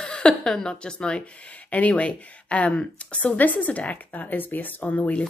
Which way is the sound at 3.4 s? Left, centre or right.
Left.